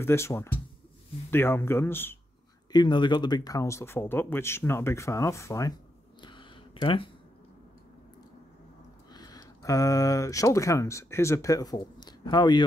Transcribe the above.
This one, the arm guns, even though they got the big panels that fold up, which not a big fan of, fine. Okay. Shoulder cannons, here's a pitiful. How are you?